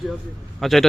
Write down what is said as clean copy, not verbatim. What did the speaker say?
আচ্ছা, এটা।